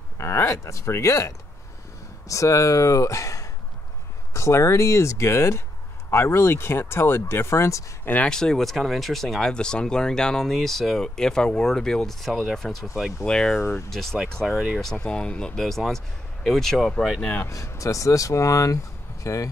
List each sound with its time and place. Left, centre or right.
0.2 s speech: left
8.0 s speech: left
8.3 s speech: centre
13.2 s speech: centre
17.5 s speech: left